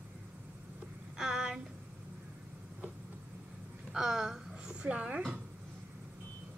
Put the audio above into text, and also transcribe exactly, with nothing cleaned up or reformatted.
and a flower.